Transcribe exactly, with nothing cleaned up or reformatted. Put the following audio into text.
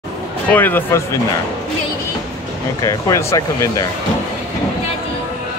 Who is the first winner? Me. Okay, who is the second winner? Daddy.